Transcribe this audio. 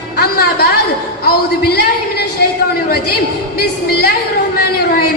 அம்மா பாத், அவுது பில்லாஹி மினஷ் ஷைத்தானிர் ரஜீம். பிஸ்மில்லாஹிர் ரஹ்மானிர் ரஹீம்.